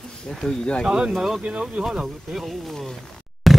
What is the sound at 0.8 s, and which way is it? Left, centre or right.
Speech, right.